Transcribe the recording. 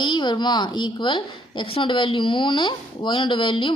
வருமா? Equal எக்ஸனோட value 3, ஒய்னோட value.